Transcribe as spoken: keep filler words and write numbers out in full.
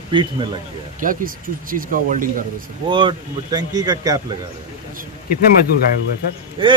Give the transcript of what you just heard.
पीठ में लग गया। क्या किस चीज़ का वेल्डिंग कर रहे थे सर? वो टंकी का कैप लगा रहे थे। कितने मजदूर घायल हुए सर?